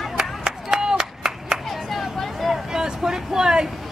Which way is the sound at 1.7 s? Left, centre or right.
Centre.